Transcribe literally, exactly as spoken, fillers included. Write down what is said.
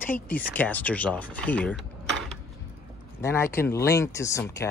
Take these casters off of here. Then I can link to some casters.